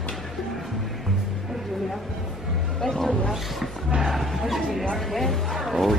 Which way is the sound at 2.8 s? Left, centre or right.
Centre.